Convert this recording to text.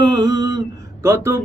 কত।